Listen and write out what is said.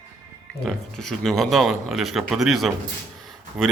Так, чуть-чуть не вгадали, Олежка подрізав.